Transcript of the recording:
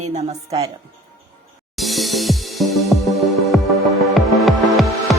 നമസ്കാരം.